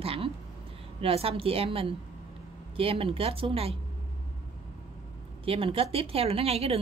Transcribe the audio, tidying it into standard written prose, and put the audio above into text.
Thẳng. Rồi xong chị em mình kết xuống đây. Chị em mình kết tiếp theo là nó ngay cái đường.